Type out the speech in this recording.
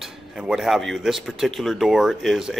and what have you. This particular door is